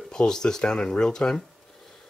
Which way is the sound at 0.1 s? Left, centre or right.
Centre.